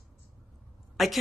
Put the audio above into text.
I